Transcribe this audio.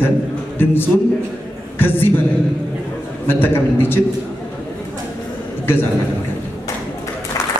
ድምፁን ከዚህ በላይ መጠቀም እንዲችል እገዛ እናደርጋለን።